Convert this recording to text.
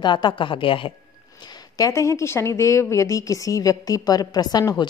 दाता कहा गया है। कहते हैं कि शनिदेव यदि किसी व्यक्ति पर प्रसन्न हो